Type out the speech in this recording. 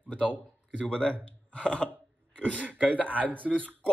बताओ, किसी को पता है? Guys, the answer is